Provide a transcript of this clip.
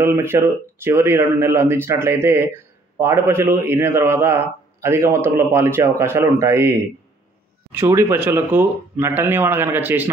Mixture చివరి 2 నెలలు అందించినట్లయితే పాడి పశువులు ఈనిన తర్వాత అధిక మొత్తంలో పాలిచ్చే అవకాశాలు ఉంటాయి. చూడి పశువులకు నట్టల నివారణ కనుక చేసిన.